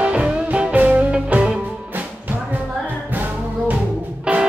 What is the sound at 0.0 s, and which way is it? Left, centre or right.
Music, right.